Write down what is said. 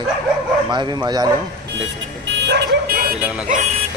मैं भी मज़ा लूँ, देख सकते हैं ये लगना।